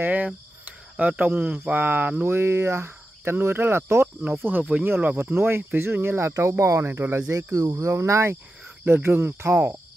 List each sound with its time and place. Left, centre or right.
0.0 s speech: right
2.2 s speech: right
4.5 s speech: right
7.5 s speech: right